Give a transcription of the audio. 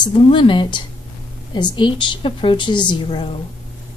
The limit as h approaches 0.